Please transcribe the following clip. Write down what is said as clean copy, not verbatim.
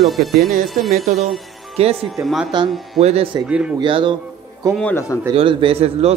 Lo que tiene este método, que si te matan puedes seguir bugueado como las anteriores veces lo